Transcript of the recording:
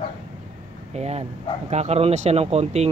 Ayan, nagkakaroon na siya ng konting